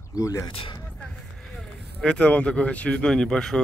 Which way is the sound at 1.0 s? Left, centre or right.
Centre.